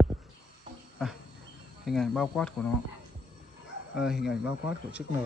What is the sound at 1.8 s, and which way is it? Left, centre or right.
Speech, centre.